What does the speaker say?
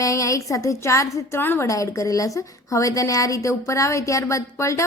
અહીંયા એક સાથે 4થી 3 વડા એડ કરેલા છે. હવે તેને આ રીતે ઉપર આવે ત્યારબાદ પલટા.